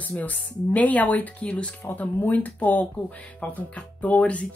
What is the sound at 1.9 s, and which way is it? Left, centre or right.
A woman's voice, left.